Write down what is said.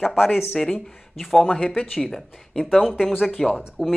aparecerem de forma repetida. Então, temos aqui, ó, o